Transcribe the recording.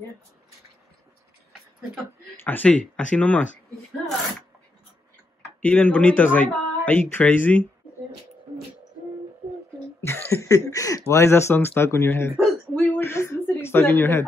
Yeah. Así, así nomás. Yeah. Even Bonita's like, are you crazy? Why is that song stuck on your head? Because we were just listening to that Stuck in your head.